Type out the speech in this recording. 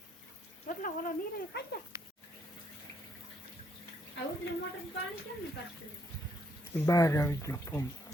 એટલો ઓલો નીરે ખાઈ જા. આ ઉપલી મોટર પાણી કેમ નહીં કાઢતું? બહાર આવી ગયો પંપ.